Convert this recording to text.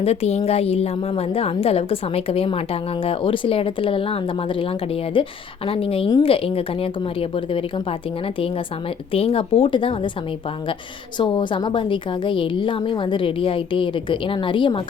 வந்து தேங்காய் இல்லாமல் வந்து அந்த அளவுக்கு சமைக்கவே மாட்டாங்கங்க. ஒரு சில இடத்துலலாம் அந்த மாதிரிலாம் கிடையாது. ஆனால் நீங்கள் இங்கே எங்கள் கன்னியாகுமரியை பொறுத்த வரைக்கும் பார்த்தீங்கன்னா தேங்காய் போட்டு தான் வந்து சமைப்பாங்க. ஸோ சமபந்திக்காக எல்லாமே வந்து ரெடி ஆகிட்டே இருக்குது. ஏன்னா நிறைய மக்கள்.